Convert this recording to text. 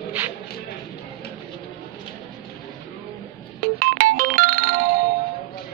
(no speech)